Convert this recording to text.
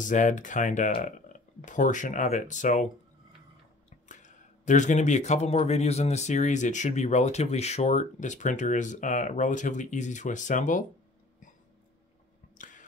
Z kind of portion of it. So there's going to be a couple more videos in the series. It should be relatively short. This printer is relatively easy to assemble.